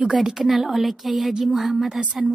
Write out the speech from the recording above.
Juga dikenal oleh Kiai Haji Muhammad Hasan.